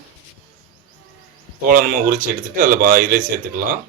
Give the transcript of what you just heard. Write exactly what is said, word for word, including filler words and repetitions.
தோலை நம்ம உரித்து எடுத்துகிட்டு அதில் பா இதிலே சேர்த்துக்கலாம்.